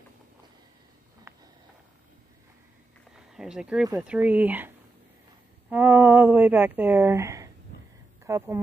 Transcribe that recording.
There's a group of three all the way back there. A couple